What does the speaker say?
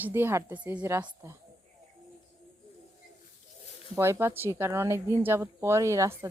দিয়ে হাঁটতেছি, এই যে রাস্তা, ভয় পাচ্ছি কারণ অনেক দিন যাবত পর এই রাস্তা।